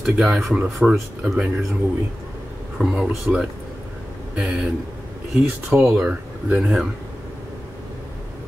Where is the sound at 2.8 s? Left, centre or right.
Centre.